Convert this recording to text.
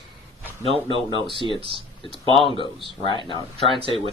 No, no, no. See, it's bongos, right? Now, try and say it with